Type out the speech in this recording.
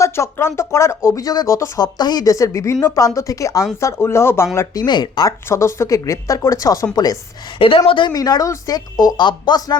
চক্রান্ত করার অভিযোগে গত সপ্তাহেই দেশের বিভিন্ন প্রান্ত থেকে আনসার উল্লাহ বাংলা টিমের ৮ সদস্যকে গ্রেপ্তার করেছে অসম পুলিশ। এদের মধ্যে মিনারুল শেখ ও আব্বাস নামে।